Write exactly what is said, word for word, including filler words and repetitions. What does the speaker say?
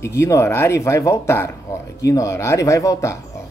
Ignorar e vai voltar, ó. Ignorar e vai voltar, ó.